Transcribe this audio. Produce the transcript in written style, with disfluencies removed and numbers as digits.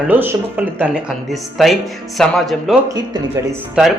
శుభ ఫలితాన్ని అందిస్తాయి. సమాజంలో కీర్తిని గడిస్తారు.